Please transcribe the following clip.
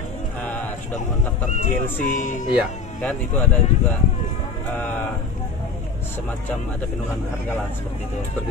Sudah mendaftar GLC, Iya. Kan itu ada juga semacam ada penurunan harga lah seperti itu. Seperti.